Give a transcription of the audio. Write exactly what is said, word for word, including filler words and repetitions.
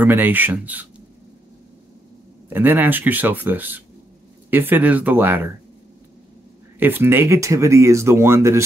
Ruminations. And then ask yourself this. If it is the latter, if negativity is the one that is